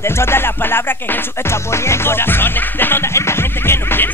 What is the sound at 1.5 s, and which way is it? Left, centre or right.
Music, left.